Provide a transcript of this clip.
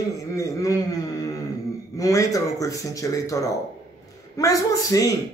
Não entra no coeficiente eleitoral. Mesmo assim,